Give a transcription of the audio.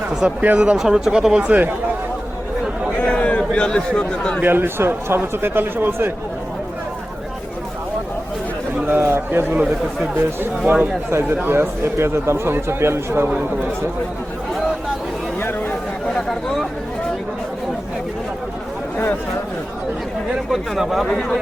আচ্ছা, পেঁয়াজের দাম সর্বোচ্চ কত বলছে? 4200, 4300, সর্বোচ্চ 4300 বলছে। আমরা পেঁয়াজগুলো দেখতেছি, বেশ বড় সাইজের পেঁয়াজ। এই পেঁয়াজের দাম সর্বোচ্চ 4200 টাকা পর্যন্ত বলছে।